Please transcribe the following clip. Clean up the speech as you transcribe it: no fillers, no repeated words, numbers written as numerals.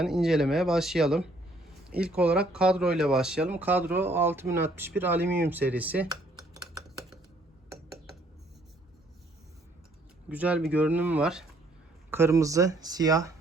İncelemeye başlayalım. İlk olarak kadro ile başlayalım. Kadro 6061 alüminyum serisi. Güzel bir görünüm var. Kırmızı, siyah.